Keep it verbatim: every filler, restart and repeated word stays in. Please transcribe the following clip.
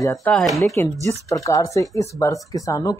जाता है। लेकिन जिस प्रकार से इस वर्ष किसानों।